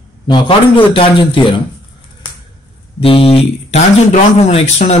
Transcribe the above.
Now according to the tangent theorem, the tangent drawn from an external